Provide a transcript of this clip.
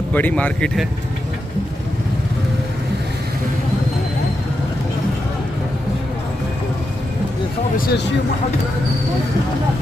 बड़ी मार्केट है।